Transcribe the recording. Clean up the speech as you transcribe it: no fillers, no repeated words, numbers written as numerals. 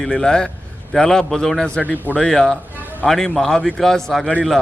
दिलेला आहे, त्याला बजवण्यासाठी पुढे या आणि महाविकास आघाडीला.